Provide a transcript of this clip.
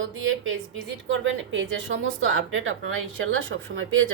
দিয়ে page visit করবেন, পেজের সমস্ত আপডেট আপনারা ইনশাল্লাহ সবসময় পেয়ে যাবেন।